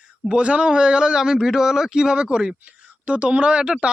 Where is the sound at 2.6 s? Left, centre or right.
Right.